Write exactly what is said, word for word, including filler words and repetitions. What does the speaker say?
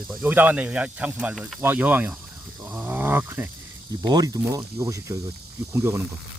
여기 나왔네요. 야, 장수말벌. 와, 여왕이요. 아, 그래. 이 머리도 뭐, 이거 보십시오. 이거, 이 공격하는 거.